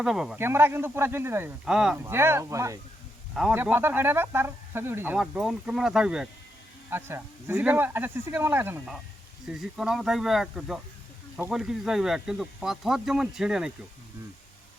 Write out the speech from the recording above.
বাবা। ক্যামেরা কিন্তু পুরো চলতে থাকবে। হ্যাঁ। যে আমার যে পাথর কাটাবে তার ছবি উঠে যাবে। আমার ড্রোন ক্যামেরা থাকবে। আচ্ছা, সিসি ক্যামেরা। আচ্ছা, সিসি ক্যামেরা লাগাচ্ছেন নাকি? সিসি ক্যামেরা থাকবে, সকল কিছু থাকবে, কিন্তু পাথর যেমন ছিঁড়ে না কেউ।